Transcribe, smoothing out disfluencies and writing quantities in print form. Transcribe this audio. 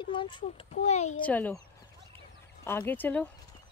कितना छोटको है ये। चलो आगे चलो।